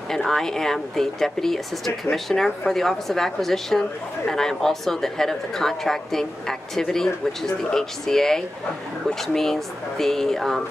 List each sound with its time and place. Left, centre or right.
0.1 s a woman's voice: centre